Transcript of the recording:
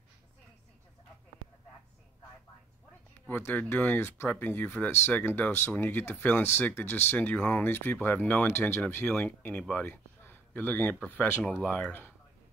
What they're doing is prepping you for that second dose, so when you get to feeling sick, they just send you home. These people have no intention of healing anybody. You're looking at professional liars.